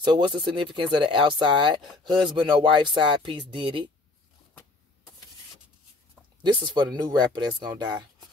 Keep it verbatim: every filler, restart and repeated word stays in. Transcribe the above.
So what's the significance of the outside husband or wife side piece Diddy? This is for the new rapper that's gonna die.